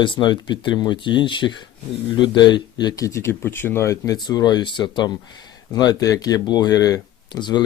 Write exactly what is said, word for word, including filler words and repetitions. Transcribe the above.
Навіть підтримувати і інших людей, які тільки починають, не цураюся там. Знаєте, як є блогери з великими.